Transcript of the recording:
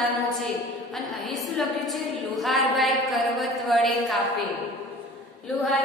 છે. અને અહીં શું લખ્યું છે? લુહારભાઈ કરવત વડે કાપે. લુહાર.